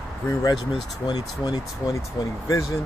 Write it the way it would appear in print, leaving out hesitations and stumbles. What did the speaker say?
Green Regimens 2020 2020 Vision.